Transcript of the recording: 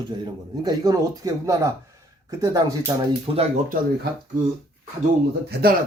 이런 거는. 그러니까 이거는 어떻게 우리나라 그때 당시 있잖아. 이 도자기 업자들이 가져온 것은 대단하다.